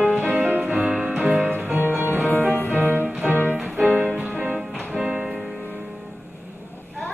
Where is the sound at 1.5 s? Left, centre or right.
Right.